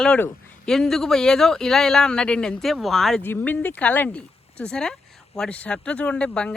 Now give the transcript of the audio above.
కలోడు ఎందుకు ఏదో ఇలా ఇలా అన్నాడండి అంతే. వాడు జిమ్మింది కళండి. చూసారా వాడి షర్ట్ చూడండి.